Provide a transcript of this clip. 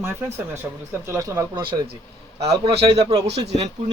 Hi friends, আমি আশাবুল ইসলাম চলে আসলাম আলপনা শাড়িজি। আর আলপনা শাড়ি আপনারা অবশ্যই চিনেন।